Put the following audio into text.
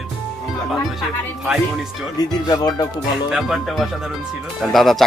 পাত্র, সে ভাই বোন স্টোর। দিদির ব্যবহারটা খুব ভালো। ব্যাপারটা অসাধারণ ছিল। দাদা।